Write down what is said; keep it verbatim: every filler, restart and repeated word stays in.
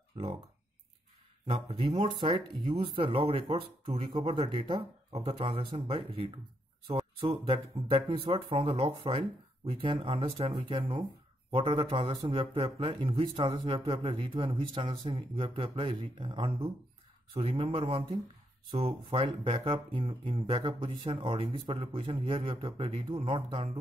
log. Now remote site use the log records to recover the data of the transaction by redo. So, so that, that means what? From the log file we can understand, we can know what are the transactions we have to apply, in which transaction we have to apply redo and which transaction we have to apply re, uh, undo. So remember one thing. So file backup in, in backup position or in this particular position here we have to apply redo, not the undo.